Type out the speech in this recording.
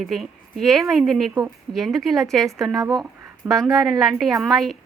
ఇది ఏమైంది నీకు? ఎందుకు ఇలా చేస్తున్నావో? బంగారం లాంటి అమ్మాయి.